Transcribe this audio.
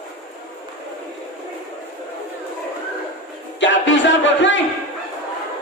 Gabisan for three.